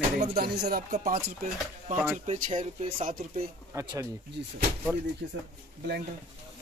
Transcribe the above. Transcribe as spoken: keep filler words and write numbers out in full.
नमकदानी sir आपका पाँच रुपये, पाँच रुपये, छः रुपये, सात रुपये। अच्छा जी। जी सर। और ये देखिए सर ब्लेंडर।